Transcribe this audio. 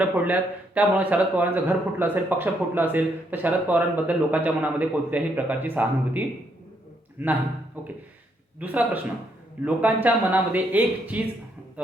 फोडल्यात, त्यामुळे शरद पवारांचं घर फुटलं असेल, पक्ष फुटला असेल, तर शरद पवारांबद्दल लोकांच्या मनामध्ये कोणत्याही प्रकारची सहानुभूती नाही. ओके, दुसरा प्रश्न, लोकांच्या मनामध्ये एक चीज.